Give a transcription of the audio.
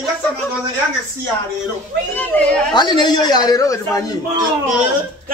Yange si ya leero. Ani neyo ya leero wetumanyi.